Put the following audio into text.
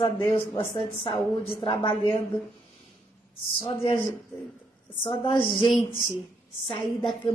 A Deus, com bastante saúde, trabalhando. Só da gente sair da cama.